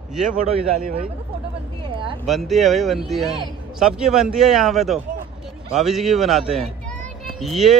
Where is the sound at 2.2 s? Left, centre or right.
Centre.